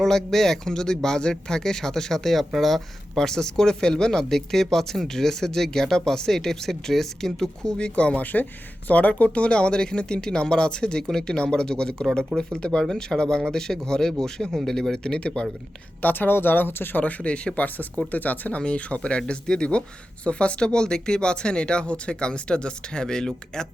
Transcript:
লাগবে। এখন যদি বাজেট থাকে সাথে সাথে আপনারা পারচেস করে ফেলবেন। আর দেখতেই পাচ্ছেন ড্রেসের যে গেট আপ আছে, এই টাইপসের ড্রেস কিন্তু খুবই কম আসে। সো অর্ডার করতে হলে আমাদের এখানে তিনটি নাম্বার আছে, যে কোনো একটি নাম্বারে যোগাযোগ করে অর্ডার করে ফেলতে পারবেন। সারা বাংলাদেশে ঘরে বসে হোম ডেলিভারিতে নিতে পারবেন। তাছাড়াও যারা হচ্ছে সরাসরি এসে পারচেস করতে চাচ্ছেন, আমি শপের অ্যাড্রেস দিয়ে দিব। So first of all দেখতেই পাচ্ছেন এটা হচ্ছে কামিজটা, just have a look.